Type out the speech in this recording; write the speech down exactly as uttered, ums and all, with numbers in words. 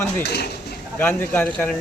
మంది గాంధీ గాంధీ.